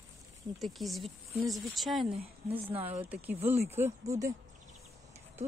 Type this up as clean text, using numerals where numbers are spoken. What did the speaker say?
Він такий незвичайний, не знаю, такий великий буде. Тут.